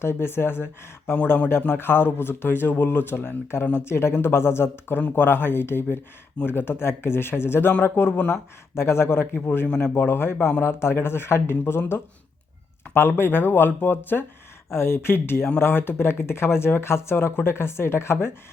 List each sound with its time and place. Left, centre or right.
0.0 s speech: left